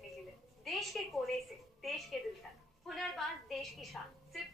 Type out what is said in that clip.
के लिए। देश के कोने से देश के दिल तक, हुनरबाज देश की शान, सिर्फ।